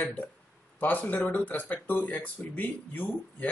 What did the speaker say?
Partial derivative with respect to x will be ux.